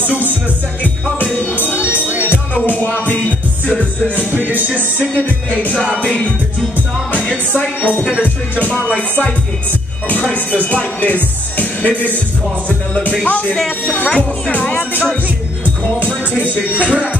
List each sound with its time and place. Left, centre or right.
0.8 s music: left
1.9 s music: right
2.6 s music: left
5.9 s music: left
7.5 s music: left
8.2 s music: right
8.7 s music: left
10.3 s music: left
13.2 s music: left
16.3 s speech: right